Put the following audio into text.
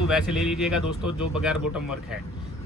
वैसे ले लीजिएगा दोस्तों जो बगैर बॉटम वर्क है।